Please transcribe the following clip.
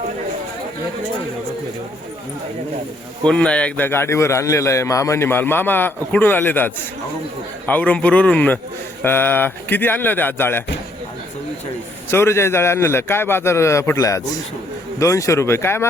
पुन्हा एकदा गाडीवर आणलेला आहे मामानी माल. मामा कुठून आलेत आज? औरंगपूरवरून. किती आणल्या होत्या आज जाळ्या? 44 जाळ्या आणलेल्या. काय बाजार फुटलाय आज? 200 रुपये. काय?